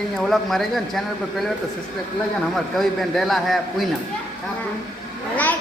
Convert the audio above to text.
અહીંયા વ્લોગમાં રહેજો ને ચેનલ પર પહેલી વાર તો સબસ્ક્રાઈબ કરી લેજો ને. અમારે કવિબેન રહેલા હે પૂનમ. હા, પૂનમ. લાઈક.